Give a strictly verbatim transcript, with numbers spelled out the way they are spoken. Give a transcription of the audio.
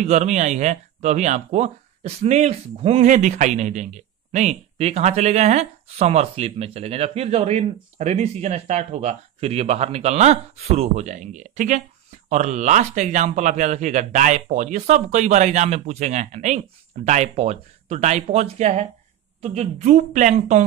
गर्मी आई है तो अभी आपको स्नेल्स घोंघे दिखाई नहीं देंगे, नहीं तो ये कहां चले गए हैं, समर स्लीप में चले गए। जब फिर जब rain rainy season start होगा फिर ये बाहर निकलना शुरू हो जाएंगे, ठीक है। और लास्ट एग्जाम्पल आप याद रखिएगा डायपॉज, ये सब कई बार एग्जाम में पूछे गए हैं, नहीं डायपॉज। तो डायपॉज क्या है, तो जो जू प्लैंकटन।